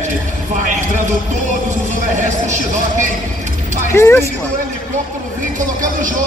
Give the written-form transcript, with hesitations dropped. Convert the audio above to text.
Vai entrando todos os overheads do Shinnok, hein? Que isso, mano? O helicóptero vem colocando o jogo.